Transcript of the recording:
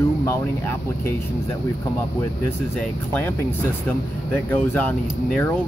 Mounting applications that we've come up with. This is a clamping system that goes on these narrow